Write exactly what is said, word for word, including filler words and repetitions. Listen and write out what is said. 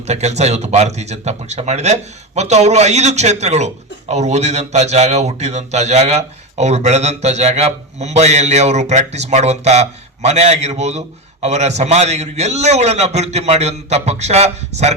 ಕೆಲಸ ಇವತ್ತು ಭಾರತೀಯ ಜನತಾ ಪಕ್ಷ ಮಾಡಿದೆ. ಮತ್ತು ಅವರು ಐದು ಕ್ಷೇತ್ರಗಳು, ಅವರು ಓದಿದಂಥ ಜಾಗ, ಹುಟ್ಟಿದಂಥ ಜಾಗ, ಅವರು ಬೆಳೆದಂಥ ಜಾಗ, ಮುಂಬೈಯಲ್ಲಿ ಅವರು ಪ್ರಾಕ್ಟೀಸ್ ಮಾಡುವಂಥ ಮನೆ ಆಗಿರ್ಬೋದು, ಅವರ ಸಮಾಧಿ, ಎಲ್ಲವುಗಳನ್ನು ಅಭಿವೃದ್ಧಿ ಮಾಡುವಂಥ ಪಕ್ಷ ಸರ್ಕಾರ.